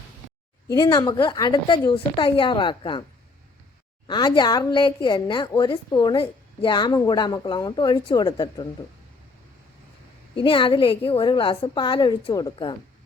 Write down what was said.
ഇനി നമുക്ക് അടുത്ത ജ്യൂസ് തയ്യാറാക്കാം. ആ ജാറിലേക്ക് തന്നെ ഒരു സ്പൂണ് ജാമും കൂടെ മക്കളങ്ങോട്ട് ഒഴിച്ചു കൊടുത്തിട്ടുണ്ട്. ഇനി അതിലേക്ക് ഒരു ഗ്ലാസ് പാലൊഴിച്ചു കൊടുക്കാം.